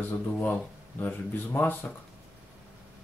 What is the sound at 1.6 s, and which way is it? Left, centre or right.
Speech, left.